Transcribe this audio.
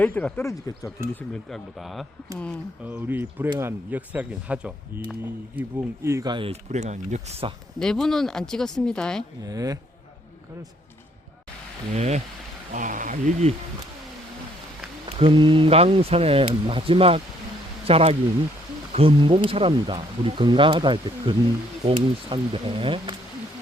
그레이드가 떨어지겠죠. 김일성 명당보다. 우리 불행한 역사긴 하죠. 이기붕 일가의 불행한 역사. 내부는 안 찍었습니다. 예. 그래서 예. 아, 여기 금강산의 마지막 자락인 금봉사랍니다. 우리 건강하다 할 때 금봉산대.